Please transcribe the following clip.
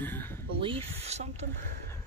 Leaf something.